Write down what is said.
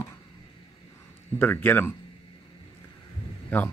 You better get him.